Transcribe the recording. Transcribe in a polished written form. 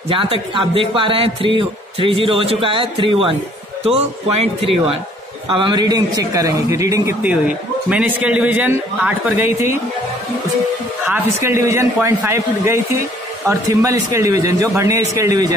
जहाँ तक आप देख पा रहे हैं 330 हो चुका है, 31 तो 0.31। अब हम रीडिंग चेक करेंगे कि रीडिंग कितनी हुई। Main scale division 8 पर गई थी, half scale division 0.5 गई थी और thimble scale division जो vernier scale division.